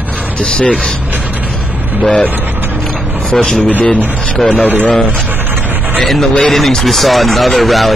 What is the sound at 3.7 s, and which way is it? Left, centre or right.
Speech, left.